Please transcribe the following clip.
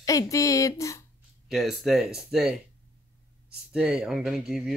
I did. Okay, stay, stay. Stay. I'm gonna give you.